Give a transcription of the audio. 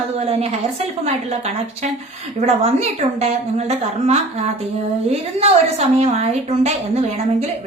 അതുപോലെ തന്നെ higher സെൽഫുമായിട്ടുള്ള connection ഇവിടെ വന്നിട്ടുണ്ട്. നിങ്ങളുടെ കർമ്മ തീരുന്ന ഒരു സമയമായിട്ടുണ്ട് എന്ന് വേണമെങ്കിൽ.